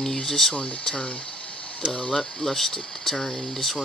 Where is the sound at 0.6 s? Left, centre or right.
Left.